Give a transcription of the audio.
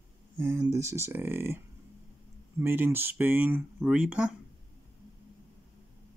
And this is a made in Spain Reaper.